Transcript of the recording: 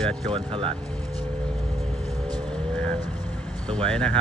รือโจรสลัด นะฮะ สวยนะครับ